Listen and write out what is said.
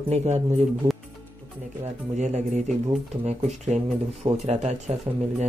उठने के बाद मुझे लग रही थी भूख, तो मैं कुछ ट्रेन में सोच रहा था अच्छा सा मिल जाए।